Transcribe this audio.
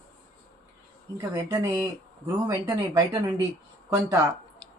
ఇంకా వెంటనే గృహం వెంటనే బయట నుండి కొంత.